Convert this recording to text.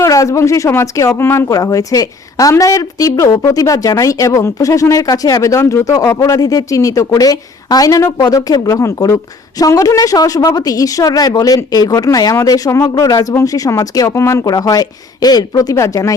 রাজবংশী সমাজকে অপমান করা হয়েছে। আমরা এর তীব্র প্রতিবাদ জানাই এবং প্রশাসনের কাছে আবেদন, দ্রুত অপরাধীদের চিহ্নিত করে আইনানুগ পদক্ষেপ গ্রহণ করুক। সংগঠনের সহসভাপতি ঈশ্বর রায় বলেন, এই ঘটনায় আমাদের সমগ্র রাজবংশী সমাজকে অপমান করা হয়, এর প্রতিবাদ জানাই।